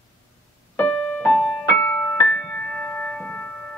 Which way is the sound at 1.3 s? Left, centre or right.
Centre.